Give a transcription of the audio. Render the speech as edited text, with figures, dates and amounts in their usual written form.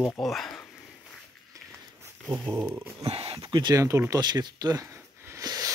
Oqova. Bu ko'cha ham to'lib toshib ketibdi.